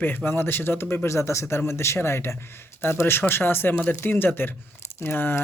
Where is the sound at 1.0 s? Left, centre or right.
Left.